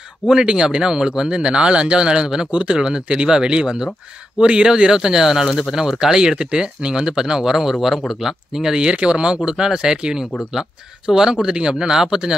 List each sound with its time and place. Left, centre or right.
0.3 s speech: right
8.9 s speech: right
11.3 s speech: right